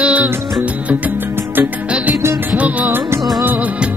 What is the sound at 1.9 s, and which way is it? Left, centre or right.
Music, right.